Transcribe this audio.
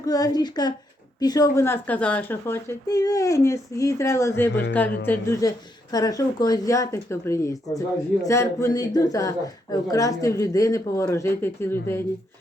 А Грішка пішов, вона сказала, що хоче. Ти виніс, їй треба лози, бо ж кажуть, це ж дуже хорошо в когось взяти, хто приніс. Коза з'їла, В церкву не йдуть, а коза вкрасти в людини, поворожити цій людині.